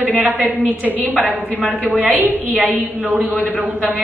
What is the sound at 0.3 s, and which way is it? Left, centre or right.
Speech, right.